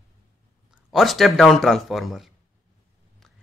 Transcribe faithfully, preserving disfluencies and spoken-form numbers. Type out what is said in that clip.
or step down transformer.